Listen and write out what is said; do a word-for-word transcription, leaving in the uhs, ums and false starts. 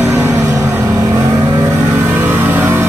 (no speech)